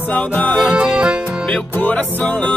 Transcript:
Saudade, meu coração.